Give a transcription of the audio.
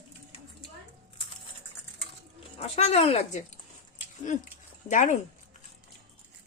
অসাধারণ লাগছে, দারুণ।